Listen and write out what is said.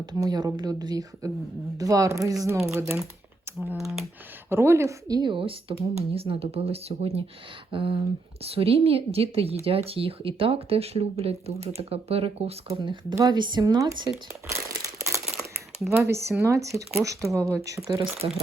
Тому я роблю два різновиди ролів, і ось тому мені знадобилось сьогодні сурімі. Діти їдять їх і так теж люблять, дуже така перекуска в них. 2,18. 2,18 коштувало 400 грамів.